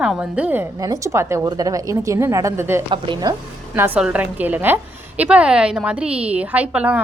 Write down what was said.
நான் வந்து நினச்சி பார்த்தேன் ஒரு தடவை, எனக்கு என்ன நடந்தது அப்படின்னு நான் சொல்கிறேன் கேளுங்க. இப்போ இந்த மாதிரி ஹைப்பெல்லாம்.